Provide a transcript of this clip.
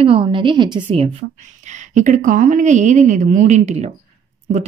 ఉన్నది హెచ్సిఎఫ్. ఇక్కడ కామన్గా ఏది లేదు మూడింటిలో.